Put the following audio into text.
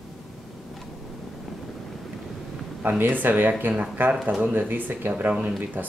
También se ve aquí en la carta donde dice que habrá una invitación.